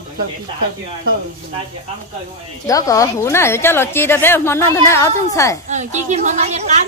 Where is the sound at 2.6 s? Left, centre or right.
Centre.